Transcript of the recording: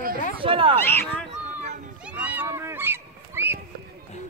Strzelaj!